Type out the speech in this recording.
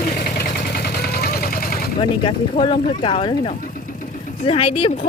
วันนี้ก็สิโค่นลงคือเก่าแล้วพี่น้อง สิให้ดิมโค